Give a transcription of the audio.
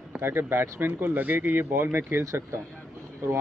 ताकि बैट्समैन को लगे कि ये बॉल मैं खेल सकता हूँ और।